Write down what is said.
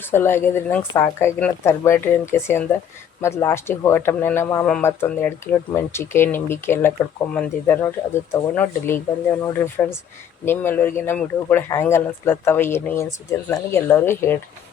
ಸಲ ಆಗ್ಯದ್ರಿ ನಂಗೆ ಸಾಕಾಗಿ ನಾ ತರಬೇಡ್ರಿ ಅಂತ ಕೇಸಿ ಅಂದ. ಮತ್ತು ಲಾಸ್ಟಿಗೆ ಹೋಗೋ ಟೈಮ್ನಾಗ ನಮ್ಮ ಮಾಮ ಮತ್ತೊಂದು 2 ಕಿಲೋ ಮೆಣ್ಸಿನ್ಕಾಯಿ, ನಿಂಬಿಕಾಯಿ ಎಲ್ಲ ಕಟ್ಕೊಂಬಂದಿದ್ದಾರೆ ನೋಡಿರಿ. ಅದು ತೊಗೊಂಡು ನಾವು ಡೆಲ್ಲಿಗೆ ಬಂದೆವು ನೋಡಿರಿ ಫ್ರೆಂಡ್ಸ್. ನಿಮ್ಮೆಲ್ಲರಿಗೆ ನಮ್ಮ ವಿಡಿಯೋಗಳು ಹ್ಯಾಂಗೆ ಅನ್ನಿಸ್ಲತ್ತಾವ, ಏನು ಏನು ಸುದ್ದಿ ಅಂತ ನನಗೆ ಎಲ್ಲರೂ ಹೇಳ್ರಿ.